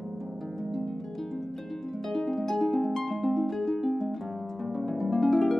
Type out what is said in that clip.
(no speech)